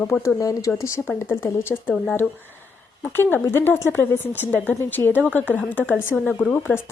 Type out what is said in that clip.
ఇవ్వబోతున్నాయని జ్యోతిష్య పండితులు తెలియజేస్తూ ఉన్నారు. ముఖ్యంగా మిథున రాశిలో ప్రవేశించిన దగ్గర నుంచి ఏదో ఒక గ్రహంతో కలిసి ఉన్న గురువు ప్రస్తుతం.